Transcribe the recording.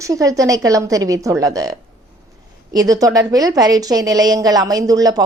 பரீட்சைகள் திணைக்களம் தெரிவித்துள்ளது. இது தொடர்பில் பரீட்சை நிலையங்கள் அமைந்துள்ள